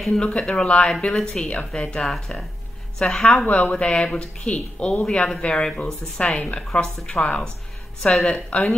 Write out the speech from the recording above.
Can look at the reliability of their data. So how well were they able to keep all the other variables the same across the trials so that only